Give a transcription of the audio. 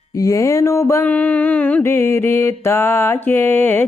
ಏನು ಬಂದಿರಿ ತಾಯೇ.